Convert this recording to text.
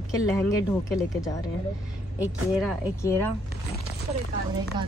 के लहंगे ढोके लेके जा रहे हैं। एक ये रहा, एक ये रहा और एक।